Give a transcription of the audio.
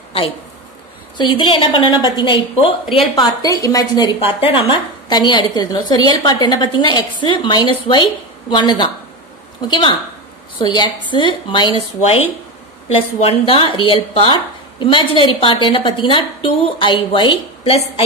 I. So இதுல என்ன பண்ணணும் பாத்தீங்கன்னா இப்போ real part imaginary பார்ட்டை நம்ம தனியா எடுத்து எழுதணும். So real part என்ன பாத்தீங்கன்னா X minus Y 1 தான். ஓகேவா? So x minus y plus 1 தான் real part. Imaginary part என்ன பாத்தீங்கன்னா 2iy plus.